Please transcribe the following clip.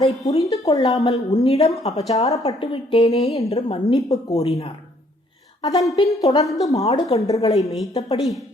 அதை புரிந்து கொள்ளாமல் உன்னிடம் அபசாரப்பட்டு விட்டேனே என்று மன்னிப்பு கோரினார். அதன் பின் தொடர்ந்து மாடு கன்றுகளை மேய்த்தபடி.